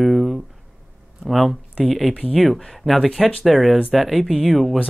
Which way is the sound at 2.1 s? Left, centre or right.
Right.